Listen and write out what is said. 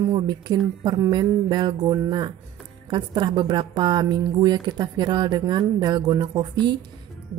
Mau bikin permen dalgona. Kan setelah beberapa minggu ya kita viral dengan dalgona coffee.